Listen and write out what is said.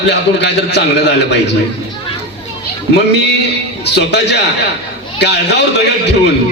आपल्या हातून काहीतरी चांगलं झालं पाहिजे. मग मी स्वतःच्या काळजावर दगड ठेवून.